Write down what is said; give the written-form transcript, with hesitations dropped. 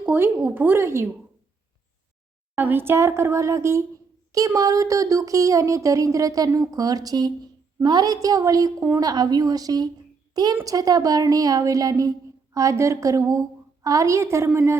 કોઈ ઊભું રહ્યું. વિચાર કરવા લાગી કે મારું તો દુઃખી અને દરિદ્રતાનું ઘર છે, મારે ત્યાં વળી કોણ આવ્યું હશે? તેમ છતાં બારણે આવેલાને આદર કરવો આર્ય ધર્મના.